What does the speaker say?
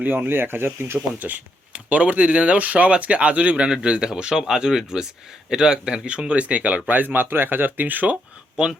Only 1350। পরবর্তী ডিজাইনে যাবো। সব আজকে আজুরি ব্র্যান্ডের ড্রেস দেখাবো, সব আজুরি ড্রেস। এটা দেখেন কি সুন্দর sky colour, price মাত্র 1350।